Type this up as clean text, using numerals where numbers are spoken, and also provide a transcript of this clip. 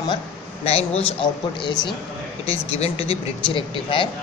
9 volts output AC, it is given to the bridge rectifier.